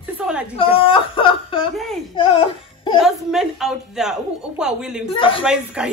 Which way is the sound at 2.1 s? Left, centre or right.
Centre.